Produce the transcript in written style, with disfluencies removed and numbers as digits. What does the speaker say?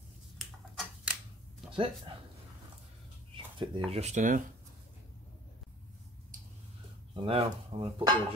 That's it. Just fit the adjuster now. So now I'm going to put the